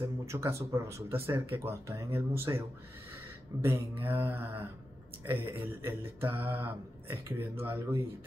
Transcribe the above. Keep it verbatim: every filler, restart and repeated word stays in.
Mucho caso, pero resulta ser que cuando están en el museo ven a... Eh, él, él está escribiendo algo y.